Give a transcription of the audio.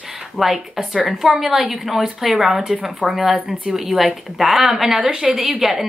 like a certain formula. You can always play around with different formulas and see what you like best. Another shade that you get in